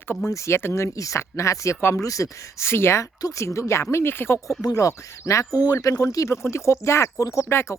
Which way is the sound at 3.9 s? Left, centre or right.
Left.